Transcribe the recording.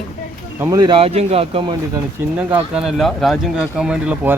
നമ്മൾ രാജ്യം കാക്കാൻ വേണ്ടിയിട്ടാണ്, ചിഹ്നം കാക്കാനല്ല, രാജ്യം കാക്കാൻ വേണ്ടിയുള്ള പോരാ.